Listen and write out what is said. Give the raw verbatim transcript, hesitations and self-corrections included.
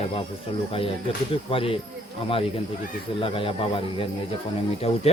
বা পুষ্প লুকাইয়া যতটুকু পারি আমার এখান থেকে কিছু লাগাইয়া বাবার এখানে যে কোনো মিটা উঠে।